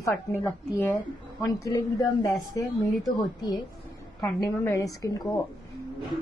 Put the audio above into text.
फटने लगती है, उनके लिए भी एकदम बेस्ट है। मेरी तो होती है ठंडी में, मेरे स्किन को।